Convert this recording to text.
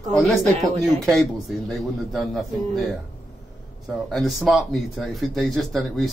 Unless they put new cables in, they wouldn't have done nothing there. So, and the smart meter, if they just done it recently.